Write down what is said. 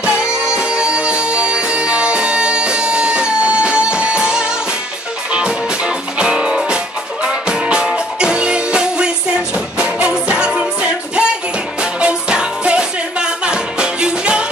Illinois Central, oh, south from Central Pay. Oh, stop pushing my mind. You know.